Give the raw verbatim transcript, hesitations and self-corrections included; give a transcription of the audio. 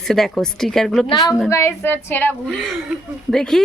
দেখো স্টিকারগুলো কি সুন্দর। গাইস, ছেঁড়া ঘুড়ি। দেখি।